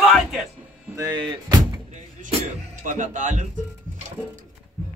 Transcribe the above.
Valties! Tai reik biškį pametalint.